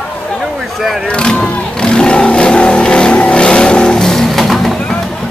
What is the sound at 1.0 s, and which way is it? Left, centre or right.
Vehicle, left.